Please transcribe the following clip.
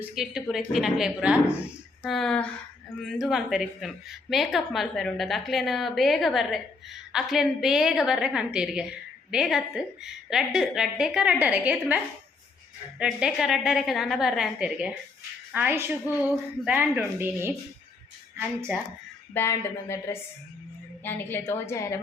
Skit ಪೂರ ಎತ್ತಿನಕ್ಲೆ ಪೂರ ಉಂದು ಮಲ್ಪೆರೆ ಇತ್ತು, ಮೇಕಪ್ ಮಲ್ಪೆರೆ ಉಂಡದು. ಅಕ್ಲೇನ ಬೇಗ ಬರ್ರೆ, ಅಕ್ಲೇನ್ ಬೇಗ ಬರ್ರೆ ಕಂತೀರಿಗೆ. ಬೇಗ ಅತ್ತು, ರಡ್ಡು ರಡ್ಡೇಕ ರಡ್ಡರೆ ಕೇತುಂಬೆ, ರಡ್ಡೇಕ ರಡ್ಡರೆಕ ದಾನ ಬರ್ರೆ ಅಂತೀರಿಗೆ. ಆಯುಷುಗು ಬ್ಯಾಂಡ್ ಉಂಡಿನಿ, ಅಂಚ ಬ್ಯಾಂಡ್ ನನ್ನ ಡ್ರೆಸ್ ಯಾನಿಕ್ಲೆ ತೋಜಾಯರ.